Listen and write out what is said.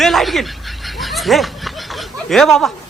ए, light गेली. ए ए बाबा.